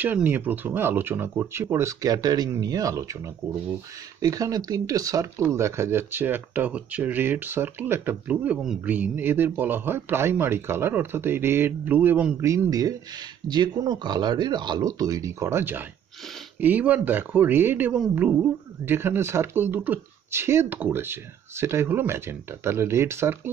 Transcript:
নিয়ে প্রথমে আলোচনা করছি, পরে স্ক্যাটারিং নিয়ে আলোচনা করব। এখানে তিনটে সার্কেল দেখা যাচ্ছে, একটা হচ্ছে রেড সার্কেল, একটা ব্লু এবং গ্রিন। এদের বলা হয় প্রাইমারি কালার, অর্থাৎ এই রেড, ব্লু এবং গ্রিন দিয়ে যে কোনো কালারের আলো তৈরি করা যায়। এইবার দেখো, রেড এবং ব্লু যেখানে সার্কেল দুটো ছেদ করেছে সেটাই হলো ম্যাজেন্টা। তাহলে রেড সার্কেল।